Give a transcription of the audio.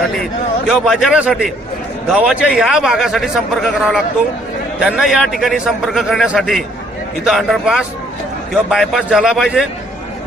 किंवा बाजारासाठी गावाच्या ह्या भागासाठी संपर्क करावा लागतो. त्यांना या ठिकाणी संपर्क करण्यासाठी इथं अंडरपास किंवा बायपास झाला पाहिजे.